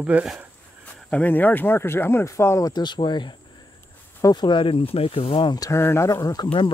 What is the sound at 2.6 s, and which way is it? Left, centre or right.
Speech, left.